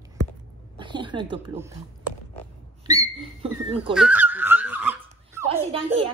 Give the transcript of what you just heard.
Nagtuplok ka. Ang kulit. Kuha si Donkey.